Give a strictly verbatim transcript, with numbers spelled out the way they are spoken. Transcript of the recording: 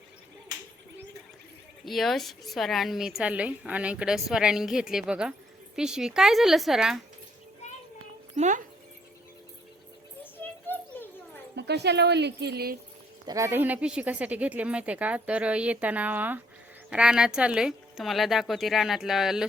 यश, स्वरा आणि मी चाललोय. आणि इकडं स्वराने घेतले बघा पिशवी. काय झालं स्वरा? मग मग कशाला ओली केली? तर आता हिनं पिशवी कशासाठी घेतली माहिती आहे का? तर येताना रानात चाललोय, तुम्हाला दाखवते रानातला.